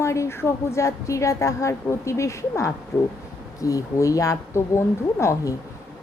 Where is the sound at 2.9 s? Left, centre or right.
Left.